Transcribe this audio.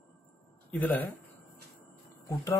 இதில்.